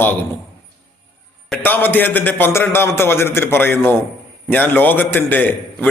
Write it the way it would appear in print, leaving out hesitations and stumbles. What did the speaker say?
ആകുന്നു. 8-ാം അധ്യായത്തിന്റെ 12-ാമത്തെ വചനത്തിൽ പറയുന്നു, ഞാൻ ലോകത്തിന്റെ